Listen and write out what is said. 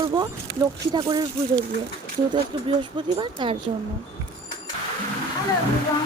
করবো লক্ষ্মী ঠাকুরের পুজো দিয়ে, যেহেতু আজকে বৃহস্পতিবার তার জন্য। Hello everyone.